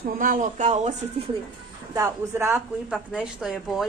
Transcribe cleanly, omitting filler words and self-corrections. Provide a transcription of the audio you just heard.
Smo malo kao osjetili da u zraku ipak nešto je bolje.